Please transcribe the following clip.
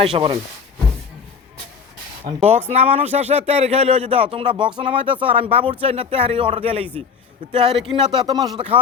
আইসা পড়েন। বক্স নামানো শেষে তেহারি খাইলে হয়েছে। দাও তোমরা বক্স নামাইতেছো আর আমি বাবুর চাই না তেহারি অর্ডার দিয়ে লাগছি। তেহারি কিনা তো এত মানুষ খাওয়া।